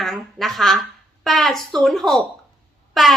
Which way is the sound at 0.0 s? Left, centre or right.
Centre.